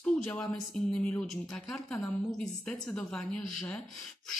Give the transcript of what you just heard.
Współdziałamy z innymi ludźmi. Ta karta nam mówi zdecydowanie, że